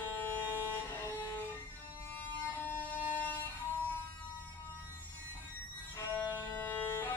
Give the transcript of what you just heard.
(no speech)